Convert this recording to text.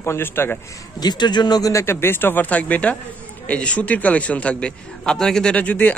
50 টাকায়। গিফটের জন্য কিন্তু একটা বেস্ট অফার থাকবে এটা। এই যে সুতির কালেকশন থাকবে, আপনারা কিন্তু এটা যদি